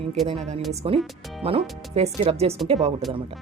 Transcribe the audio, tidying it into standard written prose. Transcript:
ఇంకేదైనా కానీ వేసుకొని మనం ఫేస్కి రబ్ చేసుకుంటే బాగుంటుంది అనమాట.